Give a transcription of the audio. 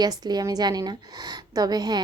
আমি জানি না। তবে হ্যাঁ।